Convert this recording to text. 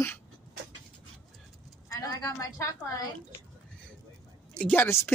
And I got my chalk line. You got to.